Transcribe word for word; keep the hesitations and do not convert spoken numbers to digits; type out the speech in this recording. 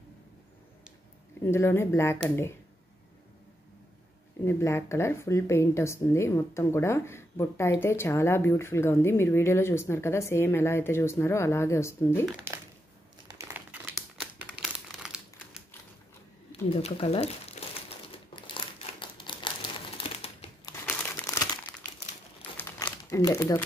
ఇందులోనే బ్లాక్ అండి. ఇది black colour full paint వస్తుంది మొత్తం కూడా. బుట్ట అయితే చాలా బ్యూటిఫుల్గా ఉంది. మీరు వీడియోలో చూస్తున్నారు కదా, సేమ్ ఎలా అయితే చూస్తున్నారో అలాగే వస్తుంది. ఇదొక కలర్ అండ్ ఇదొక.